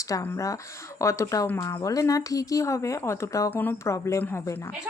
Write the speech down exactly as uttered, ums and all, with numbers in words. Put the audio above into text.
আমরা অতটাও, মা বলে না ঠিকই হবে, অতটাও কোনো প্রবলেম হবে না।